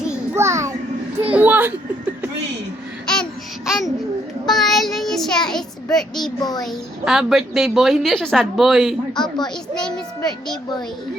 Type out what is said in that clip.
One, two, One. Three. And pangalan niya siya is Birthday Boy. Ah, birthday boy. Hindi na siya sad boy. Opo, his name is Birthday Boy.